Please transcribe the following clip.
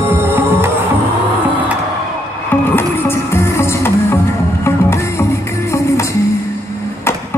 우리 다 다르지만 왜 이리 끌리는지.